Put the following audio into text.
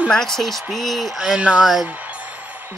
Max HP and.